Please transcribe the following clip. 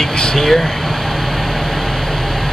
Here.